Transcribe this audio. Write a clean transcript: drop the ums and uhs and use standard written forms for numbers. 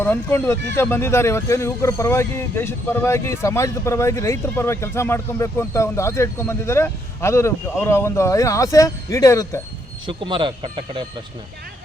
ಅವ್ರು ಅಂದ್ಕೊಂಡು ಇವತ್ತು ಈಚೆ ಬಂದಿದ್ದಾರೆ. ಇವತ್ತೇನು ಯುವಕರ ಪರವಾಗಿ, ದೇಶದ ಪರವಾಗಿ, ಸಮಾಜದ ಪರವಾಗಿ, ರೈತರ ಪರವಾಗಿ ಕೆಲಸ ಮಾಡ್ಕೊಬೇಕು ಅಂತ ಒಂದು ಆಸೆ ಇಟ್ಕೊಂಡ್ ಬಂದಿದ್ದಾರೆ. ಅದು ಅವರ ಒಂದು ಏನು ಆಸೆ ಈಡೇರುತ್ತೆ. ಶಿವಕುಮಾರ, ಕಟ್ಟ ಕಡೆಯ ಪ್ರಶ್ನೆ.